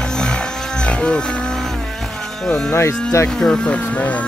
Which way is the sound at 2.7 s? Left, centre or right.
Left.